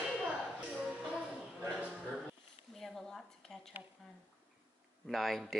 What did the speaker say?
We have a lot to catch up on. 9 days.